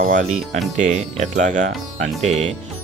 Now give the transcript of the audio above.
కావాలి అంటే ఎట్లాగా అంటే,